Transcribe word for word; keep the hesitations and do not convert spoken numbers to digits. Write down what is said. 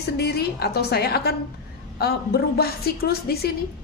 Sendiri atau saya akan uh, berubah siklus di sini.